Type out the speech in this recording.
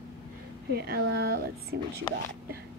Here, Ella, let's see what you got.